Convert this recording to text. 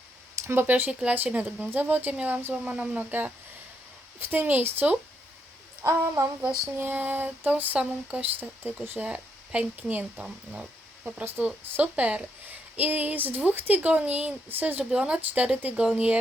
Bo w pierwszej klasie na drugim zawodzie miałam złamaną nogę w tym miejscu, a mam właśnie tą samą kość, tylko że pękniętą. No po prostu super. I z 2 tygodni się zrobiło na 4 tygodnie.